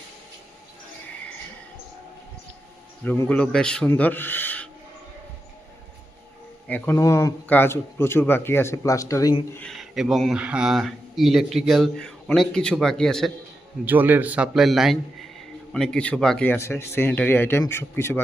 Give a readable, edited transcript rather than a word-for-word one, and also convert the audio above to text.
রুমগুলো বেশ সুন্দর। এখনও কাজ প্রচুর বাকি আছে, প্লাস্টারিং এবং ইলেকট্রিক্যাল অনেক কিছু বাকি আছে, জলের সাপ্লাই লাইন অনেক কিছু বাকি আছে, স্যানিটারি আইটেম সব কিছু।